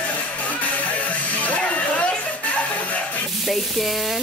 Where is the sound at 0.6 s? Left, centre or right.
Left.